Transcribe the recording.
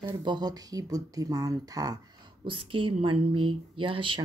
बहुत ही बुद्धिमान था। उसके मन में यह।